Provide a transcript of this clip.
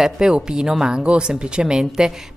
Giuseppe o Pino Mango o semplicemente.